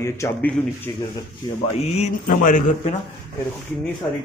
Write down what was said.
ये चाबी क्यों नीचे गिर रखी है भाई हमारे घर पे ना, ये देखो कितनी सारी।